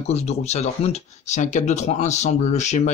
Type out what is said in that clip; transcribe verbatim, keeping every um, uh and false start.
Coach de Borussia Dortmund. Si un quatre deux trois un semble le schéma.